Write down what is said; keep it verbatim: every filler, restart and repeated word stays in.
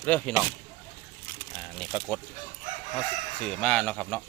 เด้อพี่น้อง อ่านี่ปรากฏ เขาซื้อมาเนาะครับเนาะ